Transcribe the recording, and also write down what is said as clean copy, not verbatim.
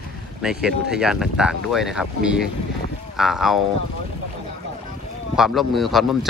ในเขตอุทยานต่างๆด้วยนะครับ มี เอา ความร่วมมือความร่วมใจ